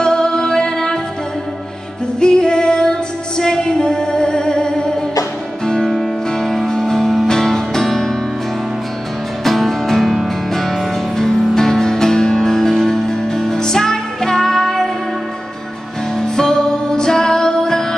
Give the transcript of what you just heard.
And after for the entertainment. Time folds out.